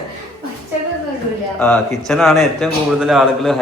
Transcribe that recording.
പച്ചക്കൊന്നും ഇടൂല. ആ, കിച്ചണാണ് ഏറ്റവും കൂടുതൽ ആളുകൾ.